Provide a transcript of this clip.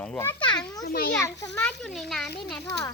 องร่วง พ่อจ๋างูสีเหลืองสามารถอยู่ในน้ำได้ไหมพ่อ